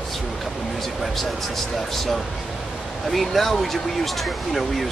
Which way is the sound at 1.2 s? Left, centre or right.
Centre.